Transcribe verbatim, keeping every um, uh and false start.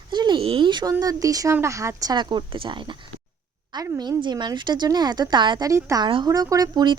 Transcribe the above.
আসলে এই সুন্দর দৃশ্য আমরা হাতছাড়া করতে চাই না। আর মেন যে মানুষটার জন্য এত তাড়াতাড়ি তাড়াহুড়ো করে পুরী।